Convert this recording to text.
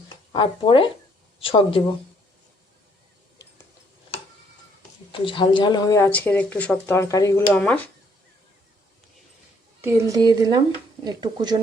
আর পরে ছক দেব। একটু ঝাল ঝাল হবে আজকের একটু সব তরকারিগুলো আমার। তেল দিয়ে দিলাম, একটু কুচনো।